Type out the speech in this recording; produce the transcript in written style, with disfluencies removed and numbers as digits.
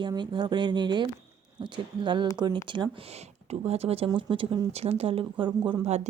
আমি ভালো করে নেড়ে হচ্ছে লাল লাল করে নিচ্ছিলাম, একটু ভাজা ভাজা মুচমুচে করে নিচ্ছিলাম। তাহলে গরম গরম ভাত।